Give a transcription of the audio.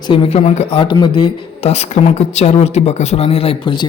Semi क्रमांक 8मध्ये तास क्रमांक 4वरती बकासूर आणि रायफलची.